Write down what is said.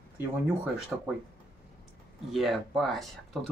Ты его нюхаешь такой, ебать. Потом ты